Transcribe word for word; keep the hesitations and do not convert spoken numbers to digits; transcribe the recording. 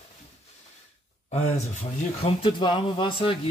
Also von hier kommt das warme Wasser, geht